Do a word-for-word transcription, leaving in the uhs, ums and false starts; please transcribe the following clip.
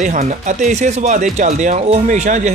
ہن اتے اسے سبھاء دے چلدیاں اوہ ہمیشہ اجیہے۔